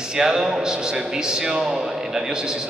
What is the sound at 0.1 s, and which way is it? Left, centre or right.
A man's voice, centre.